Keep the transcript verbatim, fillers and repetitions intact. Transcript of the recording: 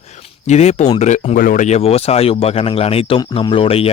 இதே போன்று உங்களுடைய விவசாய உபகரணங்கள் அனைத்தும் நம்மளுடைய.